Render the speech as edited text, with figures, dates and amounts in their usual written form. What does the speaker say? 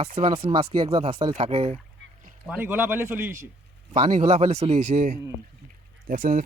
আসতে বানাচ্ছেন মাছ কি এক জাত হাসতালি থাকে? পানি গোলা পাইলে চলে এসে। পানি ঘোলা ফেলে চলে এসে। দেখছেন।